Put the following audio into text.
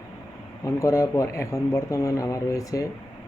On করার পর এখন বর্তমান আমার রয়েছে।